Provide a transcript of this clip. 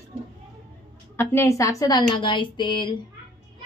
अपने हिसाब से डालना गाइस तेल।